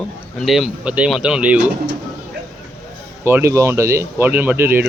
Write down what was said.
అంటే పెద్దవి మాత్రం లేవు. క్వాలిటీ బాగుంటుంది, క్వాలిటీని బట్టి రేటు.